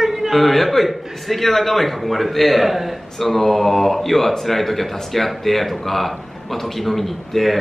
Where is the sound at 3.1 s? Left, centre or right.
Centre.